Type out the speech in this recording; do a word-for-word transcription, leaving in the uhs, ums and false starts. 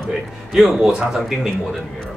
对，因为我常常叮咛我的女儿。